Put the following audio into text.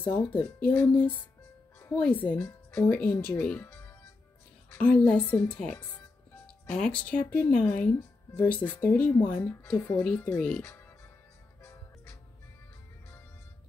Result of illness, poison, or injury. Our lesson text, Acts chapter 9, verses 31 to 43.